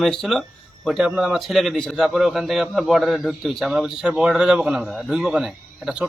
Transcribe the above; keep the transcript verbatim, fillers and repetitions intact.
এসেছিলো, ওইটা আপনার আমার ছেলেকে দিয়েছিল। তারপরে ওখান থেকে আপনার বর্ডারে ঢুকতে হয়েছে। আমরা বলছি, স্যার, বর্ডারে যাবো কেন, আমরা ঢুকবো কেন? একটা ছোট।